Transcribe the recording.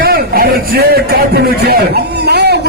அரசே காப்பீடு. அம்மா.